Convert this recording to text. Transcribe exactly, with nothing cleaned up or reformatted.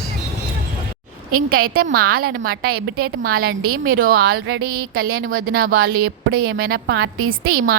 ఇంకైతే మాల్ అనమాట, ఎబిటేట్ మాల్ అండి. మీరు ఆల్రెడీ కళ్యాణ్ వదిన వాళ్ళు ఎప్పుడు ఏమైనా పార్టీ ఇస్తే ఈ మాల్.